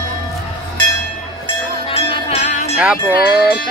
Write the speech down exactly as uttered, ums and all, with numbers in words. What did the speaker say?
ครับผม